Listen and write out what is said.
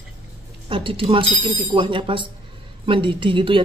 Tadi dimasukin di kuahnya pas mendidih gitu ya.